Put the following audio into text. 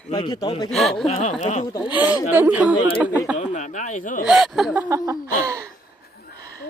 Pais kiag tod, pais kiag tod, pais kiag tod.